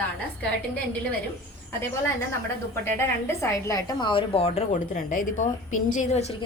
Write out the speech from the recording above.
ആണ് സ്കേർട്ടിന്റെ എൻഡിൽ വരും. അതേപോലെ തന്നെ നമ്മുടെ ദുപ്പട്ടയുടെ രണ്ട് സൈഡിലായിട്ടും ആ ഒരു ബോർഡർ കൊടുത്തിട്ടുണ്ട്. ഇതിപ്പോൾ പിൻ ചെയ്ത് വെച്ചിരിക്കുന്ന.